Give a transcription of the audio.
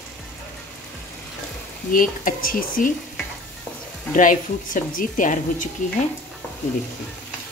ये एक अच्छी सी ड्राई फ्रूट सब्जी तैयार हो चुकी है। ये देखिए।